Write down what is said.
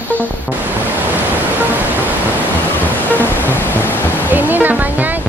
Ini namanya